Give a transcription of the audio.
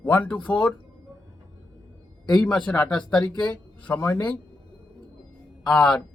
1 to 4 এই মাসের 28 তারিখে সময় নেই। আর